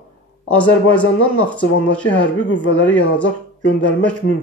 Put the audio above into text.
Azərbaycandan Naxçıvandakı hərbi qüvvələrə yanacaq göndərmək mümkün.